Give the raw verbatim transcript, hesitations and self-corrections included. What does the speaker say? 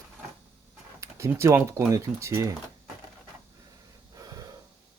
김치 왕뚜껑이에요, 김치.